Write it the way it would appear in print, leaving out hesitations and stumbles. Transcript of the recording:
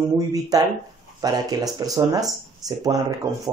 Muy vital para que las personas se puedan reconformar.